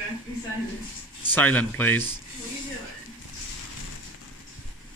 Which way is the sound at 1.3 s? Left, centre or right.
Centre.